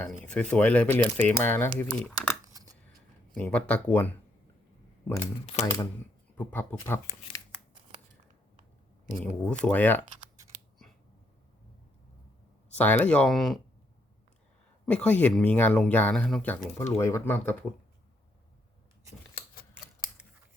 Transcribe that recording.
นี่สวยๆเลยเป็นเหรียญเสมานะพี่ๆนี่วัดตะกวน เหมือนไฟมันพุบพับพุบพับ นี่โอ้โหสวยอะ สายระยอง ไม่ค่อยเห็นมีงานลงยานะ นอกจากหลวงพ่อรวยวัดมาบตาพุธ